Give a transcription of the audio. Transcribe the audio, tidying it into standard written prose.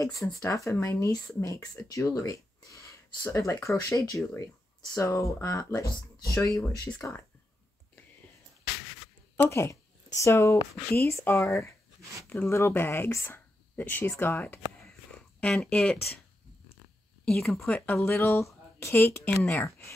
And stuff, and my niece makes jewelry, so like crochet jewelry. So let's show you what she's got. Okay, so these are the little bags that she's got, and you can put a little cake in there.